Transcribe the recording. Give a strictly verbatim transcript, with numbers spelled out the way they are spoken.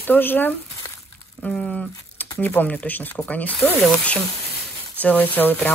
Тоже. Не помню точно, сколько они стоили. В общем, целый-целый прям.